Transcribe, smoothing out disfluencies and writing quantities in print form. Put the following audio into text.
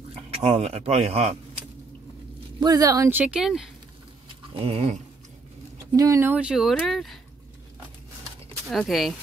Hold on, it's probably hot. What is that on chicken? Mm-hmm. You don't even know what you ordered? Okay.